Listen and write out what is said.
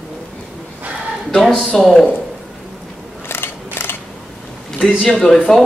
Dans son désir de réforme,